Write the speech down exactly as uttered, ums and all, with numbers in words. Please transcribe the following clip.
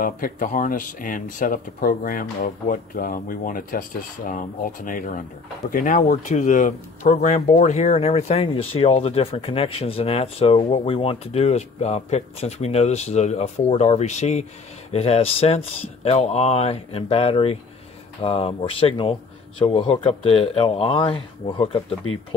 Uh, pick the harness and set up the program of what um, we want to test this um, alternator under. Okay, now we're to the program board here and everything. You see all the different connections and that. So what we want to do is uh, pick, since we know this is a, a Ford R V C, it has sense, L I, and battery um, or signal. So we'll hook up the L I, we'll hook up the B plus.